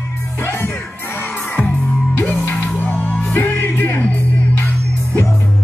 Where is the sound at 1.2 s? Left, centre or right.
Left.